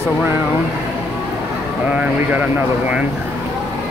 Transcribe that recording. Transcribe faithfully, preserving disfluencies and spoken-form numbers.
Around, uh, and we got another one.